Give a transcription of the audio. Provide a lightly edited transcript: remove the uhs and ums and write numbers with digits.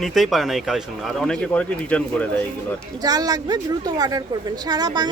নিতেই পারে না এই কালেকশন, আর অনেকে করে কি রিটার্ন করে দেয় এগুলো আর কি। যার লাগবে দ্রুত অর্ডার করবেন সারা।